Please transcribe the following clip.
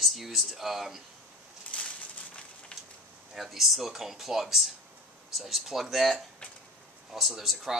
Just used, I have these silicone plugs, so I just plug that. Also, there's a cross.